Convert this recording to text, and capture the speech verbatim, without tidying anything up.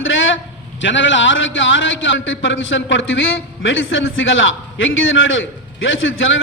ಅಂದ್ರೆ ಜನಗಳ ಆರೋಗ್ಯ ಆರೋಗ್ಯ ಪರ್ಮಿಷನ್ ಕೊಡ್ತೀವಿ, ಮೆಡಿಸಿನ್ ಸಿಗಲ್ಲ. ಹೆಂಗಿದೆ ನೋಡಿ ದೇಶದ ಜನಗಳ.